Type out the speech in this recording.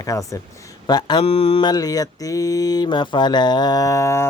আছে। ফাআম্মাল ইয়াতীমা ফালা।